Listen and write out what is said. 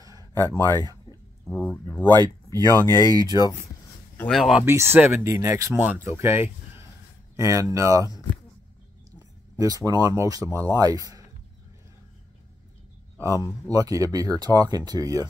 At my ripe young age of, well, I'll be 70 next month, okay? And this went on most of my life. I'm lucky to be here talking to you.